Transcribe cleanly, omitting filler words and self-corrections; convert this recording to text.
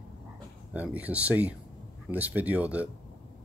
You can see from this video that